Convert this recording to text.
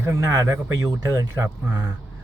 ข้างหน้าแล้วก็ไปยูเทิร์นกลับมา